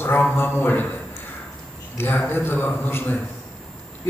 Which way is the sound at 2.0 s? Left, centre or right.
Left.